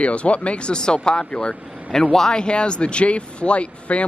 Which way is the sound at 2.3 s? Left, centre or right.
Left.